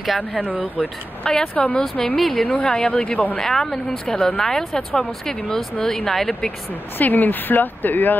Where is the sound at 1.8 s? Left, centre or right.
Centre.